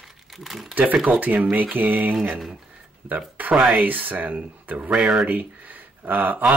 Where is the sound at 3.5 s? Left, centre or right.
Right.